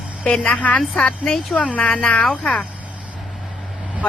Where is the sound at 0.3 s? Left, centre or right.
Left.